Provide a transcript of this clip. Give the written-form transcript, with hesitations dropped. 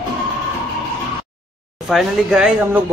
Finally guys हम लोग।